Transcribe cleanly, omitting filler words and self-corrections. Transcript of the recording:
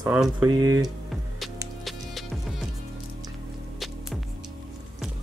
On for you.